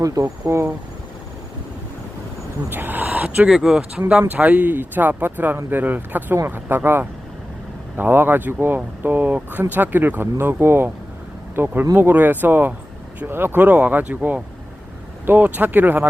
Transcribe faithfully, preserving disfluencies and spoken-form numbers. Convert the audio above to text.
도 없고 저쪽에 그 청담 자이 이 차 아파트라는 데를 탁송을 갔다가 나와가지고 또 큰 찾길을 건너고 또 골목으로 해서 쭉 걸어와 가지고 또 찾길을 하나.